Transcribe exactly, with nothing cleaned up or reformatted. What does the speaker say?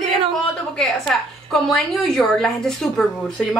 Tiré foto porque, o sea, como en New York la gente es super rude. So yo me